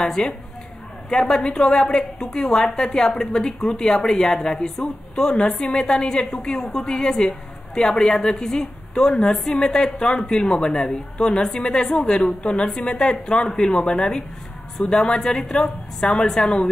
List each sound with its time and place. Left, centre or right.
0.0 s a woman's voice: centre
13.7 s a woman's voice: centre